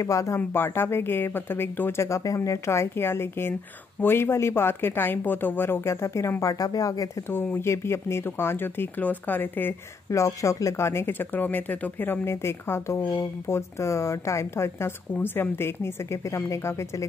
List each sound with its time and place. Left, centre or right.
0.0 s speech: left
0.5 s speech: left
6.4 s speech: left
7.5 s speech: left
10.0 s speech: left